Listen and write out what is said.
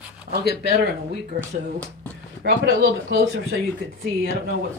I'll get better in a week or so. I'll put it a little bit closer so you could see. I don't know what's